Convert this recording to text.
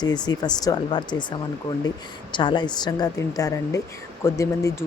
చేసి ఫస్ట్ అలవాటు చేసామనుకోండి, చాలా ఇష్టంగా తింటారండి. కొద్దిమంది.